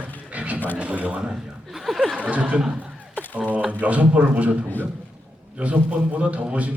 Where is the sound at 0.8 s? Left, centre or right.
Right.